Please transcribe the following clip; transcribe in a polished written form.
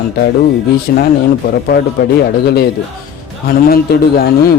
అంటాడు, విభీషణ, నేను పొరపాటు పడి అడగలేదు. హనుమంతుడు గాని